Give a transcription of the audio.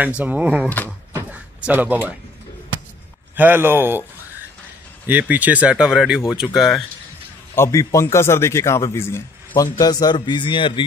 Handsome हूँ। चलो bye bye. Hello, ये पीछे सेटअप रेडी हो चुका है। अभी पंकज सर देखिए कहाँ पे बिजी हैं। पंकज सर बिजी हैं।